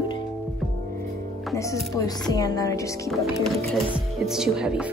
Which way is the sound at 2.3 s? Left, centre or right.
Centre.